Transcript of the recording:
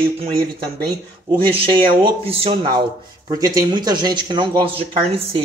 Com ele também, o recheio é opcional, porque tem muita gente que não gosta de carne seca.